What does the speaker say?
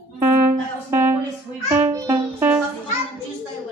Tapos Miyerkules, Huwebes. Pasok kami ng Tuesday.